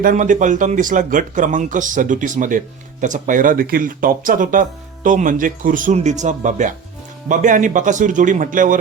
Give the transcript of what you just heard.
मैदानमध्ये पलताना दिसला गट क्रमांक 37 मध्ये. त्याचा पैरा देखील टॉपचाच होता, तो म्हणजे खुरसुंडीचा बब्या. बब्या आणि बकासूर जोडी म्हटल्यावर.